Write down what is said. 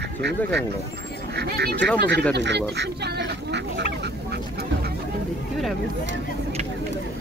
Симез икән болар. Ничәдән булса китә инде болар? Күрәбез.